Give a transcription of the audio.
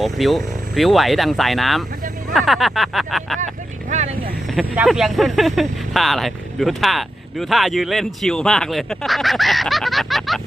พลิ้วพลิ้วไหวดังสายน้ำ มันจะมีท่าขึ้นอีกท่าหนึงเนี่ยจับเบี่ยงขึ้น ท่าอะไร ดูท่า ดูท่ายืนเล่นชิลมากเลย